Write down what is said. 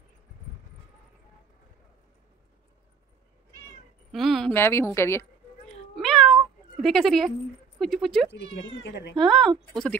मैं भी हूँ, कह रही है। म्याऊं, देख कैसे रही है, पुच्चू पुच्चू। क्या कर रहे हैं? हाँ उसको।